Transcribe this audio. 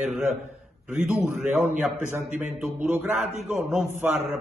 Per ridurre ogni appesantimento burocratico, non far